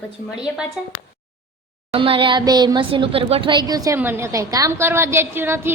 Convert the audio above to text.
પછી મળીએ પાછા. અમારે આ બે મશીન ઉપર ગોઠવાઈ ગયું છે, મને કંઈ કામ કરવા દેતું નથી.